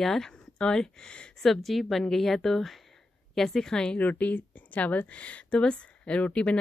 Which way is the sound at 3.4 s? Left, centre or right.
Centre.